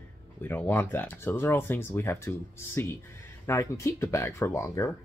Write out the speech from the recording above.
We don't want that. So those are all things we have to see. Now I can keep the bag for longer.